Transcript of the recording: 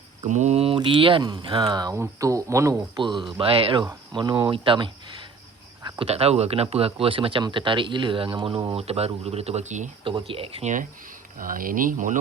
Kemudian ha, untuk mono, apa baik tu mono hitam ni. Aku tak tahu lah kenapa aku rasa macam tertarik gila lah dengan mono terbaru daripada Tobaki, Tobaki X punya. Ha, yang ni mono.